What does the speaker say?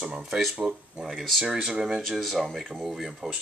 I'm on Facebook. When I get a series of images, I'll make a movie and post.